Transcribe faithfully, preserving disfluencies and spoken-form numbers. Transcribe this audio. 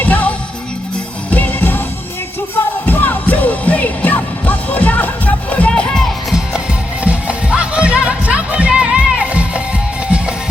Go. From here to follow. One, two, three, go. Apuram Shapure. Apuram Shapure.